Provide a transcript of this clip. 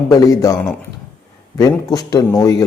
கம்பளி தானம். வெண்குஷ்ட நோய்கள்.